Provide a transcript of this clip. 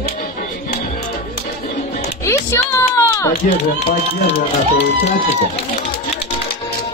Еще! Поддерживаем, поддерживаем нашего участника.